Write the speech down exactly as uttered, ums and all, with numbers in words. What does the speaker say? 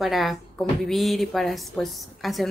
Para convivir y para pues hacer.